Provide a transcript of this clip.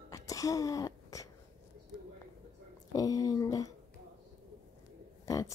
Attack! And that's